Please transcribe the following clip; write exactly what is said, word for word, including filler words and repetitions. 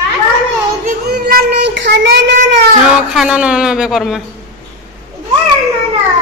ହଁ, ଖାନା ନ ଏବେ କର୍ମା।